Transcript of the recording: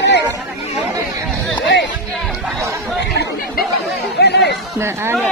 Nah, ada.